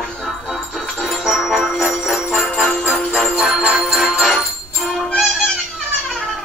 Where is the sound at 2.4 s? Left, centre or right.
Centre.